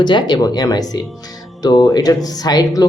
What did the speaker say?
Jack এবং MIC. তো এটার সাইডগুলো।